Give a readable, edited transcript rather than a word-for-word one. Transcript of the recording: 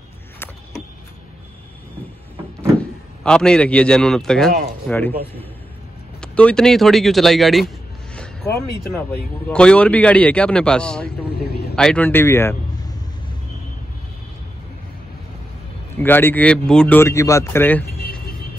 आपने ही रखी है जेन्युइन अब तक है गाड़ी? तो इतनी थोड़ी क्यों चलाई गाड़ी? कम इतना भाई। कोई और भी गाड़ी है क्या अपने पास? i20 भी है। i20 भी है। गाड़ी के बूट डोर की बात करें।